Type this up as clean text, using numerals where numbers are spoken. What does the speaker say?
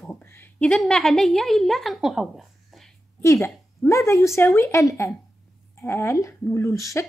إذا ما علي إلا أن أعوض. إذا ماذا يساوي LM؟ L نولو الشكل.